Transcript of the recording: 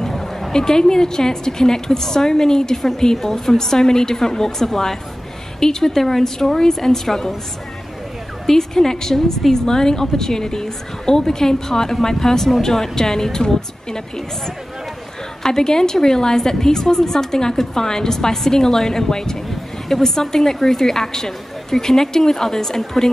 It gave me the chance to connect with so many different people from so many different walks of life, each with their own stories and struggles. These connections, these learning opportunities, all became part of my personal journey towards inner peace. I began to realize that peace wasn't something I could find just by sitting alone and waiting. It was something that grew through action, through connecting with others and putting